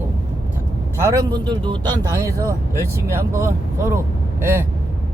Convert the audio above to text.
다른 분들도 딴 당에서 열심히 한번 서로, 예.